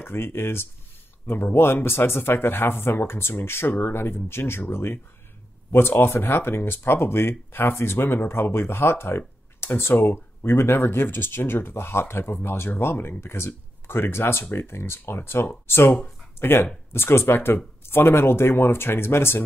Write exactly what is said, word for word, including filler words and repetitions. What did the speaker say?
Is number one, besides the fact that half of them were consuming sugar, not even ginger really, what's often happening is probably half these women are probably the hot type. And so we would never give just ginger to the hot type of nausea or vomiting because it could exacerbate things on its own. So again, this goes back to fundamental day one of Chinese medicine.